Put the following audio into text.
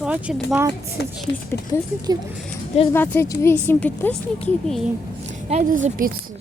Коротше, 26 підписників, вже 28 підписників, і я йду за піцею.